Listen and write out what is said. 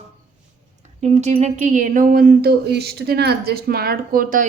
ನಿಮ್ಮ ಜೀವನಕ್ಕೆ ಏನೋ ಒಂದು ಇಷ್ಟು ದಿನ ಅಡ್ಜಸ್ಟ್ ಮಾಡ್ಕೋತಾ.